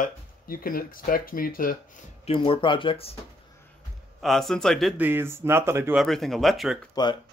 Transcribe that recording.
You can expect me to do more projects. Since I did these, not that I do everything electric, but